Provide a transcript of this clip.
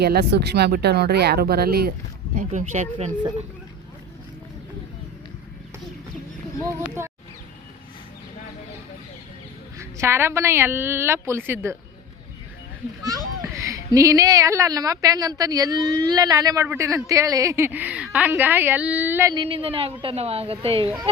ಎಲ್ಲ ಸೂಕ್ಷ್ಮ ಬಿಟ್ಟ ನೋಡ್ರಿ, ಯಾರು ಬರಲ್ಲ ಈಗ ಕುಂಶಾಕ್ ಫ್ರೆಂಡ್ಸ್. ಶಾರಬ್ಬನ ಎಲ್ಲ ಪುಲ್ಸಿದ್ದು ನೀನೇ ಎಲ್ಲ. ನಮ್ಮಪ್ಪ ಹೆಂಗಂತಾನೆ, ಎಲ್ಲ ನಾನೇ ಮಾಡ್ಬಿಟ್ಟಿನ ಅಂತೇಳಿ ಹಂಗ ಎಲ್ಲ ನಿನ್ನಿಂದನೇ ಆಗ್ಬಿಟ್ಟ ನಾವು ಆಗತ್ತೆ ಈಗ.